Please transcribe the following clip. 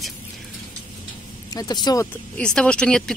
Это все вот из-за того, что нет.